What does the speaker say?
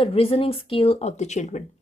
The reasoning skill of the children.